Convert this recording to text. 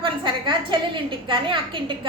తప్పనిసరిగా చెల్లెలింటికి కానీ అక్కింటికి.